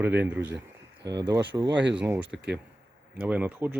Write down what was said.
Добрий день, друзі. До вашої уваги знову ж таки нове надходження.